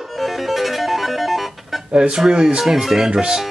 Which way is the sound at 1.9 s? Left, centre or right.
Centre.